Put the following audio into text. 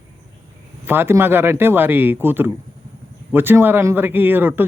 ఫాతిమా గారు అంటే వారి కూతురు. వచ్చిన వారందరికీ రొట్టెలు.